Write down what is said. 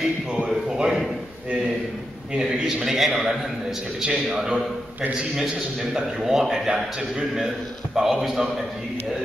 På ryggen. En ABG, som man ikke aner, hvordan han skal betjene, og det var, man kan sige, mennesker som dem, der gjorde, at jeg til at begynde med var overbevist om, at de ikke havde.